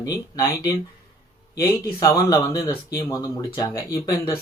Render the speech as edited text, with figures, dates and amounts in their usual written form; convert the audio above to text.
1987இல் வந்து இந்த ஸ்கீம் வந்து முடித்தாங்க. இப்போ இந்த